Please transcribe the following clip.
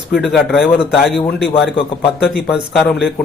స్పీడుగా driver తాగి ఉండి వారికి ఒక పద్ధతి పరిష్కారం లేకుండా.